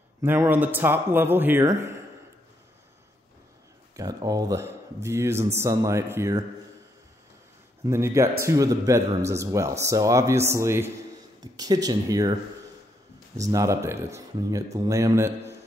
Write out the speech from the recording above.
Now we're on the top level here. Got all the views and sunlight here. And then you've got two of the bedrooms as well. So obviously the kitchen here is not updated. And you get the laminate.